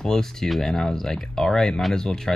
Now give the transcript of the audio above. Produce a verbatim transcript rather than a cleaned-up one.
Close to, and I was like, all right, might as well try.